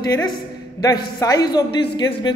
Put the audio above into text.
Terrace. The size of this guest